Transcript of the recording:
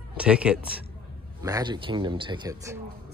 Tickets. Magic Kingdom tickets.